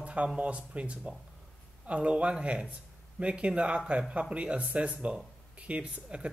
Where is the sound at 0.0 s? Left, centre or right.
Right.